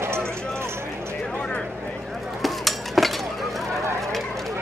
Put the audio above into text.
Get harder.